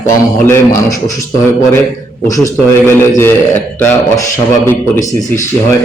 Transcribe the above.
কম হলে মানুষ অসুস্থ হয়ে পড়ে। অসুস্থ হয়ে গেলে যে একটা অস্বাভাবিক পরিস্থিতি সৃষ্টি হয়।